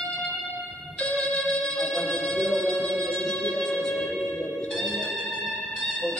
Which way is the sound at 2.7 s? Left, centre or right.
Right.